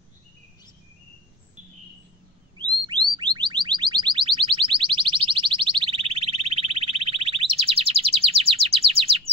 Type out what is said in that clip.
(no speech)